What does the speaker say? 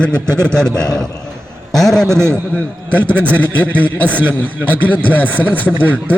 തകർത്താടുന്ന ആറാമത് Kalpakanchery AP Aslam അഖിലേന്ത്യാ sevens football.